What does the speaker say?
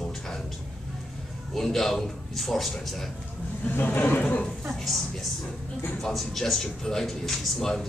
Hand. One down, he's first, I said. Yes, yes. Phonsie gestured politely as he smiled.